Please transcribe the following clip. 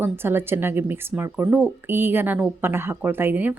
ಒಂದು ಸಲ ಚೆನ್ನಾಗಿ ಮಿಕ್ಸ್ ಮಾಡಿಕೊಂಡು ಈಗ ನಾನು ಉಪ್ಪನ್ನು ಹಾಕ್ಕೊಳ್ತಾ ಇದ್ದೀನಿ.